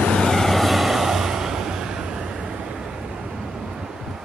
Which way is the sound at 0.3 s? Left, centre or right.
Centre.